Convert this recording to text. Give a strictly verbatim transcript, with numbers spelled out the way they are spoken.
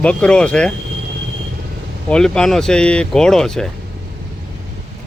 બકરો છે, ઓલપાનો છે એ ઘોડો છે.